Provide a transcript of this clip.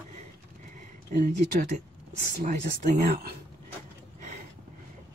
And you try to slide this thing out.